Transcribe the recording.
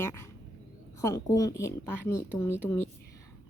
ของกุ้งเห็นปะนี่ตรงนี้ตรงนี้